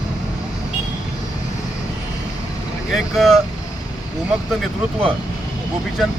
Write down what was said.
एक उमगतं नेतृत्व गोपीचंद.